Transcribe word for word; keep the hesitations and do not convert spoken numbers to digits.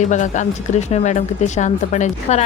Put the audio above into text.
बघा, आमची कृष्ण मॅडम किती शांतपणे. फराळ.